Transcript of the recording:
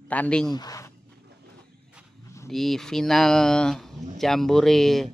Tanding di final Jambore.